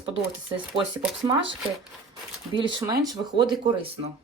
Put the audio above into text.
Сподобається цей спосіб обсмажки, більш-менш виходить корисно.